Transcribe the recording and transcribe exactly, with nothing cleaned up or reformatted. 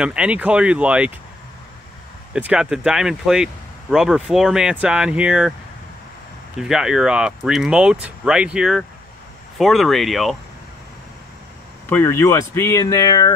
Any color you like. It's got the diamond plate rubber floor mats on here. You've got your uh, remote right here for the radio. Put your U S B in there.